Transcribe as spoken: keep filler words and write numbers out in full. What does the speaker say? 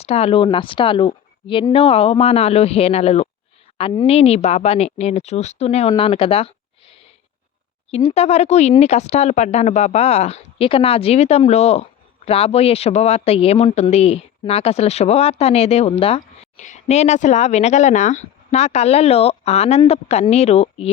కష్టాలు, నష్టాలు, ఎన్నో అవమానాలు, హేళనలు అన్నీ నీ బాబానే నేను చూస్తూనే ఉన్నాను కదా. ఇంతవరకు ఇన్ని కష్టాలు పడ్డాను బాబా, ఇక నా జీవితంలో రాబోయే శుభవార్త ఏముంటుంది? నాకు అసలు శుభవార్త అనేదే ఉందా? నేను అసలు వినగలనా? నా కళ్ళల్లో ఆనందపు కన్నీరు.